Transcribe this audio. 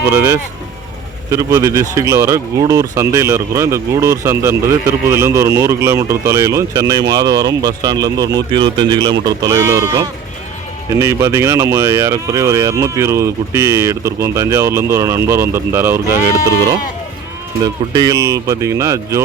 பிரதேஷ் திருப்பதி டிஸ்ட்ரிக்டில் வர கூடூர் சந்தையில் இருக்கிறோம். இந்த கூடூர் சந்தைன்றது திருப்பதிலேருந்து ஒரு 100 கிலோமீட்டர் தொலைவிலும், சென்னை மாதவரம் பஸ் ஸ்டாண்ட்லேருந்து ஒரு 125 கிலோமீட்டர் தொலைவிலும் இருக்கும். இன்றைக்கி பார்த்திங்கன்னா நம்ம ஏறக்குறைய ஒரு 220 குட்டி எடுத்திருக்கோம். தஞ்சாவூர்லேருந்து ஒரு நண்பர் வந்திருந்தார், அவருக்காக எடுத்திருக்கிறோம். இந்த குட்டிகள் பார்த்திங்கன்னா.